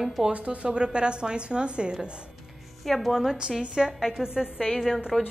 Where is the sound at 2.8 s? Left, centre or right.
Centre.